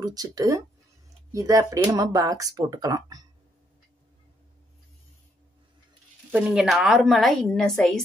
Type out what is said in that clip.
குறிச்சிட்டு இதை அப்படியே நம்ம பாக்ஸ் போட்டுக்கலாம். இப்போ நீங்கள் நார்மலாக இன்ன சைஸ்.